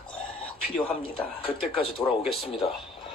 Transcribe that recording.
꼭 필요합니다. 그때까지 돌아오겠습니다.